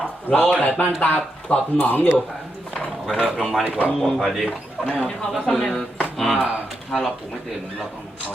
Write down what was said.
หลับแต่บ้านตาตอบสนองอยู่ เอาไปเถอะลงมาดีกว่าปลอดภัยดี ไม่ครับก็คือถ้าเราปลุกไม่ตื่นเราต้องเอา